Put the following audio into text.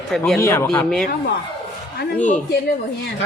ทะเบียนรถดีแม็ก เอาบ่อันนั้น นี่ 67เลยบ่เฮีย